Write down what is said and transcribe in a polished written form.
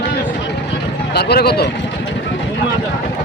তারপরে কত?